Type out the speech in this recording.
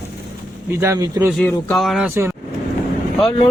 બીજા મિત્રો છે, રોકાવાના છે. હલો.